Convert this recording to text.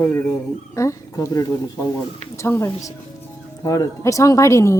Copyright burn song ಮಾಡು. Song ಪಾಡಿ. ಪಾಡತ್ತೆ. Song ಪಾಡಿ ನೀ.